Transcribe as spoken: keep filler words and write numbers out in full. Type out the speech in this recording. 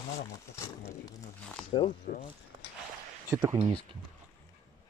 Селфи. Че такой низкий?